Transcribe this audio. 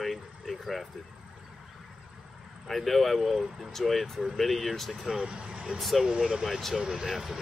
And crafted. I know I will enjoy it for many years to come, and so will one of my children after me.